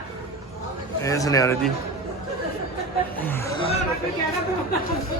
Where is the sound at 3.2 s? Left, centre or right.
Centre.